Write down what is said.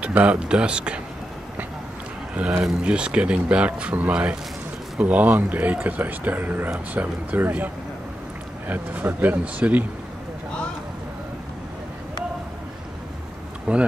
It's about dusk, and I'm just getting back from my long day because I started around 7:30 at the Forbidden City. When